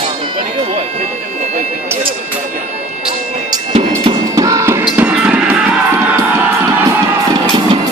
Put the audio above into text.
Quelli che vuoi, scegliene uno, poi.